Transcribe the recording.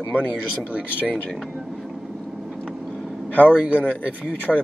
Money, you're just simply exchanging. How are you going to, if you try to